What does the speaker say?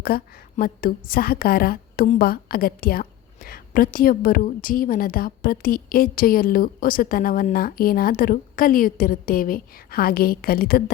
ಮತ್ತು ಸಹಕಾರ ತುಂಬ ಅಗತ್ಯ. ಪ್ರತಿಯೊಬ್ಬರೂ ಜೀವನದ ಪ್ರತಿ ಹೆಜ್ಜೆಯಲ್ಲೂ ಹೊಸತನವನ್ನು ಏನಾದರೂ ಕಲಿಯುತ್ತಿರುತ್ತೇವೆ. ಹಾಗೆ ಕಲಿತದ್ದನ್ನು.